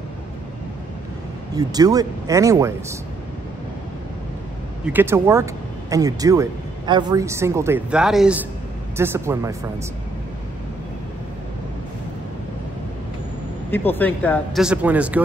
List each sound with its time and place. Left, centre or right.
1.5 s speech: centre
4.8 s speech: centre
13.7 s speech: centre